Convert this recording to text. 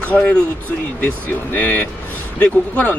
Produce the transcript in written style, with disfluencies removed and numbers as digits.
使える写りですよね。で、ここからは